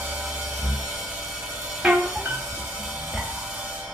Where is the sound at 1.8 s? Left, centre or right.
Centre.